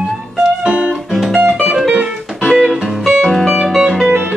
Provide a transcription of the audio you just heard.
(no speech)